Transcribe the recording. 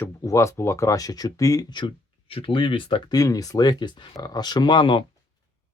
Щоб у вас була краща чутливість, тактильність, легкість. А Shimano.